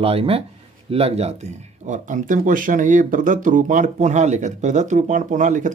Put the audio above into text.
में लग जाते हैं। और अंतिम क्वेश्चन है ये, प्रदत्त रूपाण पुनः लिखत। प्रदत्त रूपाण पुनः लिखत।